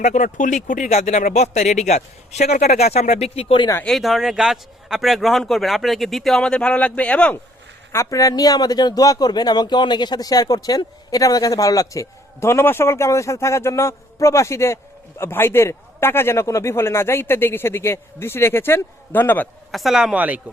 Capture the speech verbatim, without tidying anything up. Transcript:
আমরা কোনো ঠুলি খুঁটির গাছ দিই না, আমরা বস্তায় রেডি গাছ, শেকড় কাটা গাছ আমরা বিক্রি করি না। এই ধরনের গাছ আপনারা গ্রহণ করবেন, আপনাদেরকে দিতেও আমাদের ভালো লাগবে এবং আপনারা নিয়ে আমাদের জন্য দোয়া করবেন এবং কি অনেকের সাথে শেয়ার করছেন, এটা আমাদের কাছে ভালো লাগছে। ধন্যবাদ সকলকে আমাদের সাথে থাকার জন্য। প্রবাসীদের ভাইদের টাকা যেন কোনো বিফলে না যায় ইত্যাদি সেদিকে দৃষ্টি রেখেছেন। ধন্যবাদ, আসসালামু আলাইকুম।